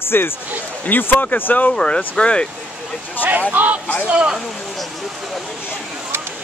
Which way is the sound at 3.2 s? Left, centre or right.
Right.